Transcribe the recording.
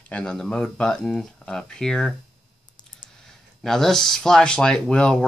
And then the mode button up here. Now this flashlight will